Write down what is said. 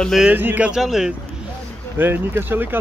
Лыжника чалыс. Лыжника чалыка.